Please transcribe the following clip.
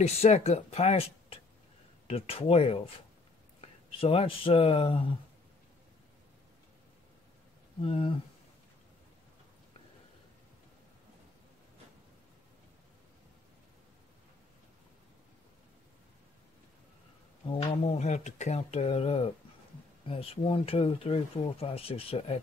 Second past the 12. So that's, oh, I'm going to have to count that up. That's 1, 2, 3, 4, 5, 6, 7, 8.